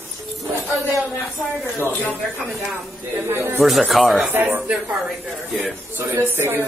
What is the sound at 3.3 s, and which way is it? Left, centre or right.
Speech, right.